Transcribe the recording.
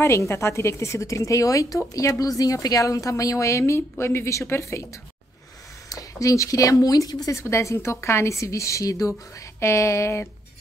40, tá? Teria que ter sido 38. E a blusinha eu peguei ela no tamanho M, o M vestiu perfeito. Gente, queria muito que vocês pudessem tocar nesse vestido.